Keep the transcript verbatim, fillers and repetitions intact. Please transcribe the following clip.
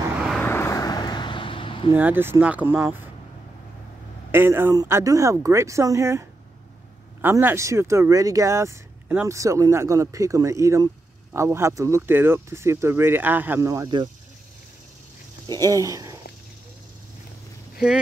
Now I just knock them off. And um, I do have grapes on here. I'm not sure if they're ready, guys. And I'm certainly not gonna pick them and eat them. I will have to look that up to see if they're ready. I have no idea. And here